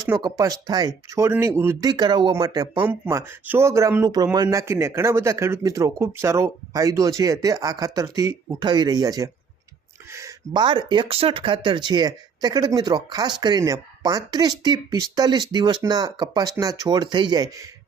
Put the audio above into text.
કપાસ થાય, છોડની વૃદ્ધિ કરાવવા માટે પંપમાં 100 ગ્રામનું પ્રમાણ નાખીને ઘણા બધા ખેડૂત મિત્રો ખૂબ સારો ફાયદો છે તે આ ખાતરથી ઉઠાવી રહ્યા છે. 1261 ખાતર છે તે ખેડૂત મિત્રો ખાસ કરીને 35થી 45 દિવસના કપાસના છોડ થઈ જાય.